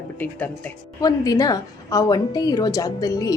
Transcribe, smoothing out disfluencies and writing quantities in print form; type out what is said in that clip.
ಬಿಟ್ಟಿತ್ತಂತೆ. ಒಂದಿನ ಆ ಒಂಟೆ ಇರೋ ಜಾಗದಲ್ಲಿ.